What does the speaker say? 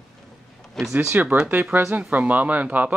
Is this your birthday present from Mama and Papa?